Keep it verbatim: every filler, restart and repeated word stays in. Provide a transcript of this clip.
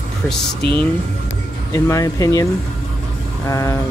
Pristine, in my opinion. Um,